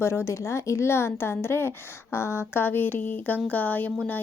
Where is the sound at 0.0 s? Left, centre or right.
Left.